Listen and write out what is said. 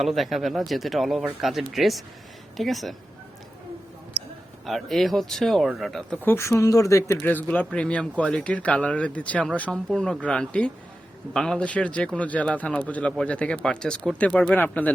ভালো দেখাবে না, যেহেতু এটা অল ওভার কাজের ড্রেস, ঠিক আছে। আর এই হচ্ছে ওড়নাটা। তো খুব সুন্দর দেখতে ড্রেসগুলো, প্রিমিয়াম কোয়ালিটির, কালারের দিচ্ছে আমরা সম্পূর্ণ গ্যারান্টি। বাংলাদেশের যে কোনো জেলা, থানা, উপজেলা পর্যায় থেকে পারচেস করতে পারবেন। আপনাদের।